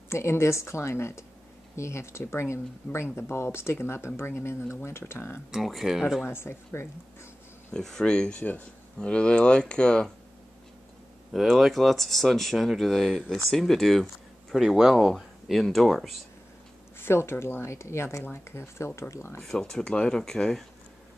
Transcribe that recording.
In this climate, you have to bring the bulbs, dig them up and bring them in in the wintertime. Okay. Otherwise they freeze. They freeze, yes. Do they like lots of sunshine, or do they seem to do pretty well indoors? Filtered light. Yeah, they like filtered light. Filtered light, okay.